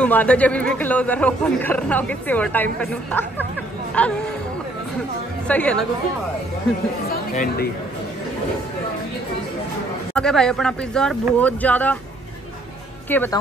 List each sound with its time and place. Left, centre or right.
0.0 s a man's voice: centre
5.5 s a man's voice: centre
7.1 s speech: left
10.1 s a man's voice: centre
13.1 s a woman's voice: centre